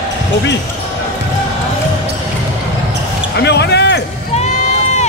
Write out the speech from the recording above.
科比，还没有完呢。